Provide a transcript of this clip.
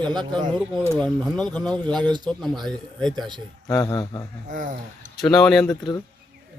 ಎಲ್ಲ 100ಕ್ಕೆ 100 11 11 ಜಾಗ ನಮ್ಮ ಐತೆ ಆಶೆ. ಹಾಂ ಹಾಂ ಹಾಂ ಹಾಂ ಚುನಾವಣೆ ಎಂದತ್ರಿ ಇದು?